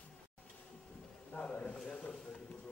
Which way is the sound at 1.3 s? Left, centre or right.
Left.